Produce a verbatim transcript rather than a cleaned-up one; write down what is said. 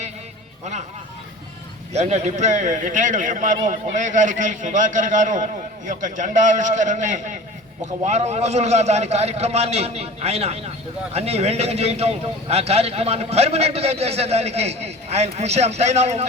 మన retired MRO Pullaiah గారికి, సుధాకర్ గారు ఈ యొక్క జెండా ఆవిష్కరణని ఒక వారం రోజులుగా దాని కార్యక్రమాన్ని ఆయన అన్ని వెల్డింగ్ చేయటం, ఆ కార్యక్రమాన్ని పర్మనెంట్ గా చేసేదానికి ఆయన కృషి ఎంతైనా ఉంది.